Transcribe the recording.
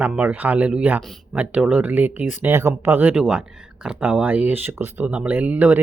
നമ്മൾ ഹല്ലേലൂയ മറ്റുള്ളവരിലേക്ക് ഈ സ്നേഹം പകരുവാൻ കർത്താവായ യേശു ക്രിസ്തു നമ്മളെല്ലാവരെയും.